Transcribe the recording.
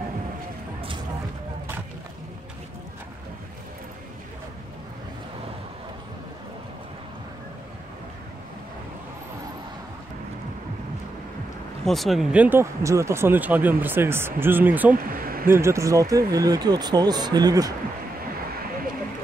Volkswagen Vento, жылы 93, объем 1.8, 100 миң сом, 0706 52 39 51.